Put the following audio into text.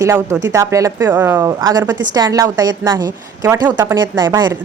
लावतो तिथं आपल्याला अगरबत्ती स्टँड लावता येत नाही किंवा ठेवता पण येत नाही बाहेर.